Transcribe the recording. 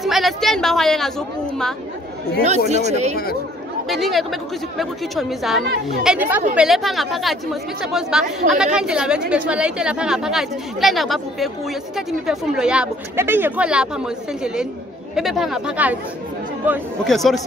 Understand uba why engazophuma. No DJ. Bendingekho, bekukho iitshomi zam and babhubhele phaa ngaphakathi mos. Bekusuppose uba amakhandlela wethu besiwalayitela phaa ngaphakathi kulaa ndawo babhubhe kuyo, sithathe imiphefumlo yabo. Bebengekho lapha mos endleleni, bebephaa ngaphakathi. Nkosi. Okay, sorry.